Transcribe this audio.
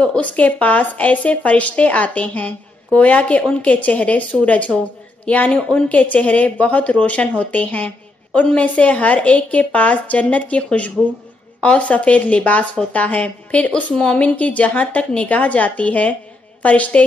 तो उसके पास ऐसे फरिश्ते आते हैं गोया कि उनके चेहरे सूरज हो, यानी उनके चेहरे बहुत रोशन होते हैं। उनमें से हर एक के पास जन्नत की खुशबू और सफ़ेद लिबास होता है। फिर उस मोमिन की जहाँ तक निगाह जाती है, फरिश्ते।